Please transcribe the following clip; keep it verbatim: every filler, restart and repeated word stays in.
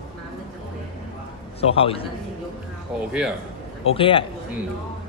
So how is it? Oh, okay ah. Okay ah? Mm.